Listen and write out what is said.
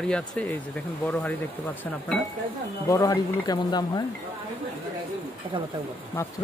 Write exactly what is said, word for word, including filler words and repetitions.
হাঁড়ি আছে, এই যে দেখেন বড় হাঁড়ি দেখতে পাচ্ছেন আপনারা। বড় হাঁড়িগুলো কেমন দাম হয়? এক হাজার টাকা। মাত্র।